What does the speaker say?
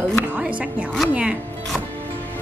Nhỏ thì sắc nhỏ nha.